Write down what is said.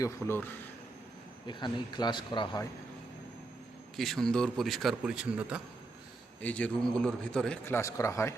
Floor, এখানেই class করা হয়। কি সুন্দর পরিষ্কার পরিচ্ছন্নতা। এই যে রুমগুলোর ভিতরে ক্লাস করা হয়।